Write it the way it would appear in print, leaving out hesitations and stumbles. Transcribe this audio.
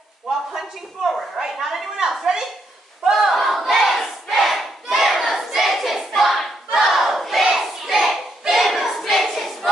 While punching forward, all right? Not anyone else. Ready? Bo! Big, spit, bibbles, bitches, bot. Bo, big, spit, bibbles, bitches,